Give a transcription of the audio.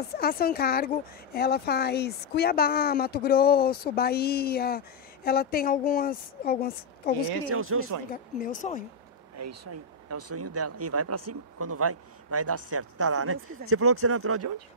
A Sancargo, ela faz Cuiabá, Mato Grosso, Bahia. Ela tem alguns Esse é o seu sonho? Lugar. Meu sonho. É isso aí, é o sonho dela. E vai pra cima, quando vai, vai dar certo. Tá lá, né? Você falou que você é natural de onde?